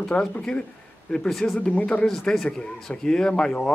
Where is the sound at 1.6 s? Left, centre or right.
Centre.